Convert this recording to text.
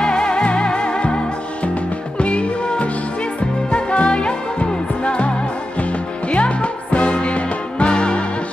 Miłość jest taka, jaką znasz, jaką w sobie masz.